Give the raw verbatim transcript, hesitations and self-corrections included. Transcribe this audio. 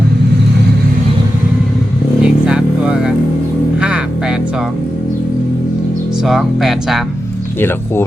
เลขสามตัวกันห้าแปดสอง สองแปดสาม นี่แหละคู่